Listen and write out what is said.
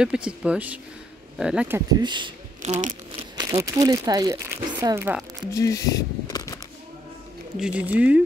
Deux petites poches, la capuche. Hein. Donc pour les tailles, ça va du.